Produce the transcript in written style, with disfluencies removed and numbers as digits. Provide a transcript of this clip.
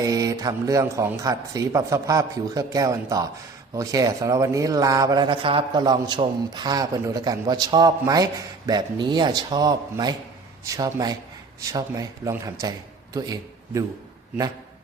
ทำเรื่องของขัดสีปรับสภาพผิวเคลือบแก้วกันต่อ โอเคสำหรับวันนี้ลาไปแล้วนะครับ ก็ลองชมภาพกันดูแล้วกันว่าชอบไหม แบบนี้ชอบไหม ชอบไหม ชอบไหม ลองถามใจตัวเองดูนะ